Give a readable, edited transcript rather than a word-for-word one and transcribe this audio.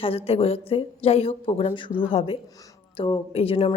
সাজাতে গোজাতে যাই হোক প্রোগ্রাম শুরু হবে, তো এই জন্য আমরা।